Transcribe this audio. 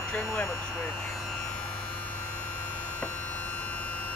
Trim limit switch.